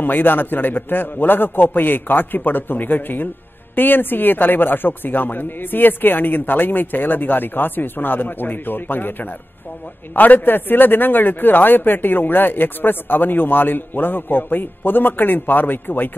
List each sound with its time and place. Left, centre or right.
0.0 s a man's voice: left